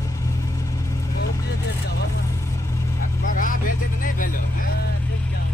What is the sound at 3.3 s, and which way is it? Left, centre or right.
Vehicle, left.